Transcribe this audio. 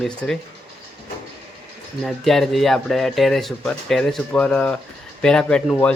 મિસ્ત્રી. ને અત્યારે જઈએ આપણે ટેરેસ ઉપર. ટેરેસ ઉપર પેરાપેટનું વોલ.